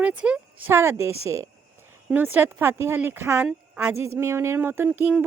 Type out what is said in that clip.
করেছে সারা দেশে। নুসরাত ফাতিহ আলী খান, আজিজ মেয়নের মতন।